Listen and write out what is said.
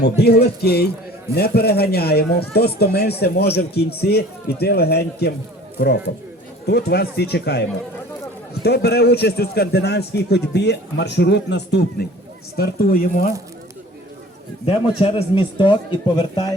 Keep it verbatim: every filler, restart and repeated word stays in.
Біг легкий, не переганяємо. Хто стомився, може в кінці йти легеньким кроком. Тут вас всі чекаємо. Хто бере участь у скандинавській ходьбі, маршрут наступний. Стартуємо, йдемо через місток і повертаємо.